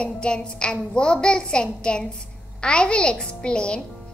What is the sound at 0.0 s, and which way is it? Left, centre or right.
A woman's voice, left.